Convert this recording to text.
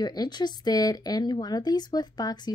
If you're interested in one of these WiftBoxx, you